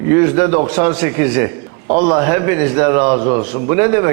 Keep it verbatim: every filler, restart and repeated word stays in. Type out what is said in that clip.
Yüzde doksan sekizi. Allah hepinizden razı olsun. Bu ne demek?